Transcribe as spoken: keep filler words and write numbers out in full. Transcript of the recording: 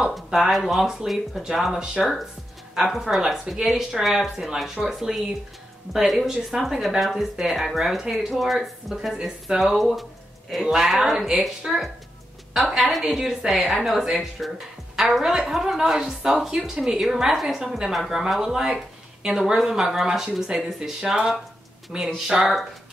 Buy long sleeve pajama shirts. I prefer like spaghetti straps and like short sleeve, but it was just something about this that I gravitated towards because it's so extra. Loud and extra. Okay, I didn't need you to say it. I know it's extra. I really, I don't know, it's just so cute to me. It reminds me of something that my grandma would like. In the words of my grandma, she would say this is sharp, meaning sharp.